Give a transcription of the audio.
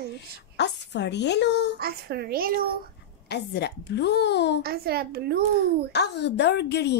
أصفر yellow. أصفر yellow. أزرق blue. أزرق blue. أخضر green.